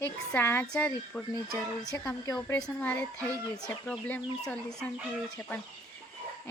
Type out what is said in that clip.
એક સાચા રિપોર્ટની જરૂર છે, કેમ કે ઓપરેશન મારે થઈ ગયું છે, પ્રોબ્લેમનું સોલ્યુશન થયું છે, પણ.